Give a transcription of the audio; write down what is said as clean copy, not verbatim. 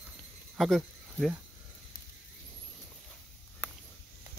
ആക്ക്.